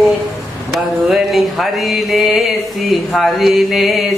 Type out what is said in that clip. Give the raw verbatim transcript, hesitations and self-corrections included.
දරුවනි හරි ලේසි හරි ලේසි.